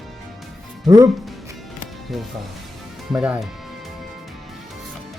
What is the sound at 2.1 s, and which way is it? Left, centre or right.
Speech, centre.